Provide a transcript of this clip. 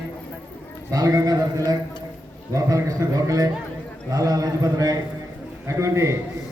బాలగంగాధర్ తిలక్, గోపాలకృష్ణ గోఖలే, లాలా లజపత్ రాయ్ అటువంటి.